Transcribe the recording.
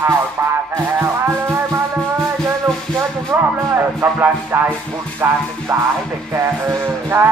อ้าวมาแล้ว มาเลยมาเลยเดินลูกเดินหนึ่งรอบเลย กำลังใจทุนการศึกษาให้เด็กแก ใช่